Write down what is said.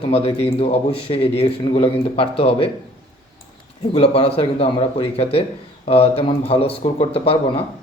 তোমাদেরকে কিন্তু অবশ্যই এই ডিরেকশনগুলো কিন্তু পারতে হবে। এগুলো পারা ছাড়া কিন্তু আমরা পরীক্ষাতে তেমন ভালো স্কোর করতে পারবো না।